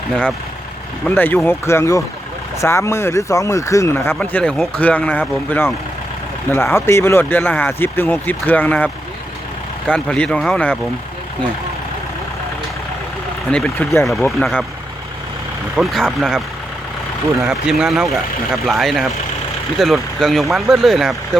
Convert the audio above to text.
นะครับ มันได้อยู่หกเครื่องอยู่ 3 มื้อหรือ 2 มื้อครึ่งนะครับ มันจะได้หกเครื่องนะครับ ผมพี่น้อง นั่นแหละเขาตีไปโลดเดือนละ50 ถึง 60 เครื่องนะครับ การผลิตของเขานะครับ ผมนี่ อันนี้เป็นชุดแยกระบบนะครับ คนขับนะครับ พูดนะครับ ทีมงานเขากะนะครับ หลายนะครับ มีแต่รถเครื่องยกมันเบิดเลยนะครับแต่